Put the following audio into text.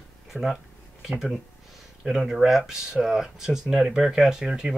for not keeping it under wraps. Cincinnati Bearcats, the other team.